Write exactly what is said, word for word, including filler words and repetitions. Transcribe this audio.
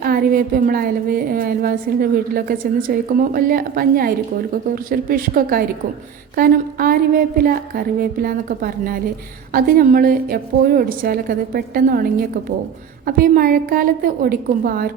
ആര്യവേപ്പ് നമ്മൾ അയൽവ അയൽവാസികളുടെ വീട്ടിലൊക്കെ ചെന്ന് ചോദിക്കുമ്പോൾ വലിയ പഞ്ഞായിരിക്കും, അവർക്കൊക്കെ കുറച്ചൊരു പിശുക്കൊക്കെ ആയിരിക്കും. കാരണം ആര്യവേപ്പില കറിവേപ്പില എന്നൊക്കെ പറഞ്ഞാൽ അത് നമ്മൾ എപ്പോഴും ഒടിച്ചാലൊക്കെ അത് പെട്ടെന്ന് ഉണങ്ങിയൊക്കെ പോകും. അപ്പോൾ ഈ മഴക്കാലത്ത് ഒടിക്കുമ്പോൾ ആർക്കും.